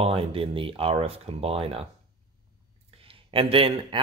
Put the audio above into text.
In the RF combiner. And then